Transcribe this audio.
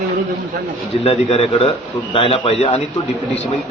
जिल्हाधिकाऱ्याकडं तो जायला पाहिजे आणि तो DPDC मध्ये.